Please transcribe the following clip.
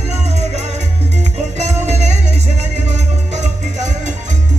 Llorar. Cortaron a Elena y se la llevaron para el hospital.